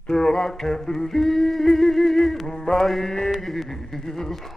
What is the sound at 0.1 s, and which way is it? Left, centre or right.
Music, centre.